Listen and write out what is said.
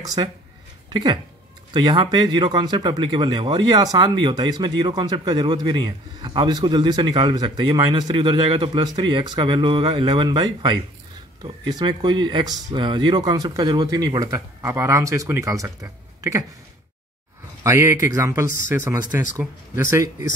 X है, ठीक है। तो यहाँ पे zero concept applicable नहीं होगा और ये आसान भी होता है, इसमें जीरो कॉन्सेप्ट का जरूरत भी नहीं है, आप इसको जल्दी से निकाल भी सकते हैं। ये -3 उधर जाएगा तो +3, एक्स का वैल्यू होगा 11/5। तो इसमें कोई x zero concept का जरूरत ही नहीं पड़ता, आप आराम से इसको निकाल सकते हैं, ठीक है। आइए एक एग्जाम्पल से समझते हैं इसको। जैसे इस